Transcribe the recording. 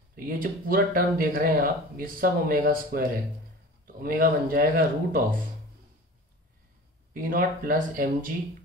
तो ये जो पूरा टर्म देख रहे हैं आप, ये सब ओमेगा स्क्वायर है। तो ओमेगा बन जाएगा root of P naught plus m g।